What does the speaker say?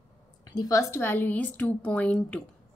The first value is 2.2.